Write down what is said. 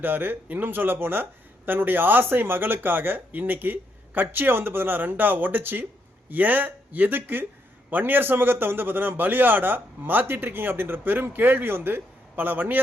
இன்னும் சொல்ல போனா தன்னுடைய ஆசை மகளுக்காக இன்னைக்கு கட்சியை வந்து பார்த்தீங்கன்னா ரெண்டா உடைச்சி ஏன் எதுக்கு வன்னியர் சமூகத்தை வந்து பார்த்தீங்கன்னா பலியாடா மாத்திட்டு இருக்கீங்க அப்படின்ற பெரும் கேள்வி வந்து பல வன்னியர்.